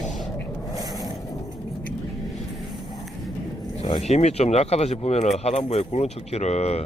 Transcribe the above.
자, 힘이 좀 약하다 싶으면 하단부에 굵은 척지를.